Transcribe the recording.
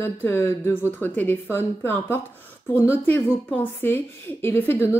Notes de votre téléphone, peu importe, pour noter vos pensées. Et le fait de noter